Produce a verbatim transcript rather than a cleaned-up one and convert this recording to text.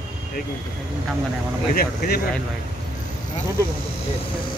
एक मिनिट. एक मिनिट थांब का नाही, मला माहीत पडतं. जाईल बाहेर.